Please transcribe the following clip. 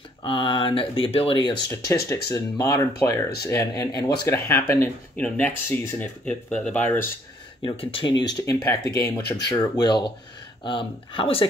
on the ability of statistics and modern players and what's going to happen in next season if the virus continues to impact the game, which I'm sure it will. How is that